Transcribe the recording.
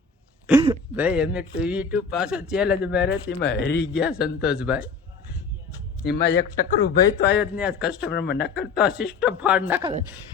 ભાઈ, અમે 2v2 પાછો ચેલેન્જ મારે, તેમાં હરી ગયા સંતોષભાઈ. એમાં એક ટકરું ભાઈ તો આવ્યો જ નહીં આ કસ્ટમરમાં, નકર તો આ સિસ્ટમ ફાડ નાખે.